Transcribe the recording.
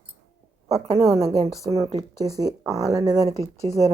పక్కనే ఉన్న గంట సింబల్ క్లిక్ చేసి ఆల్ అనే దాన్ని క్లిక్ చేశారు.